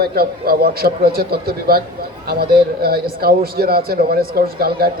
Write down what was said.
একটা ওয়ার্কশপ রয়েছে তথ্য বিভাগ, আমাদের স্কাউটস যারা আছেন, rover scouts, girl guide.